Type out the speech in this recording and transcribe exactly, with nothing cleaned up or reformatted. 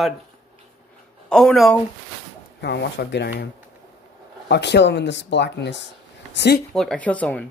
Oh no! Oh, watch how good I am. I'll kill him in this blackness. See? Look, I killed someone.